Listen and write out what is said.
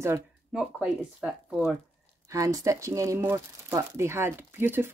Are not quite as fit for hand stitching anymore, but they had beautiful.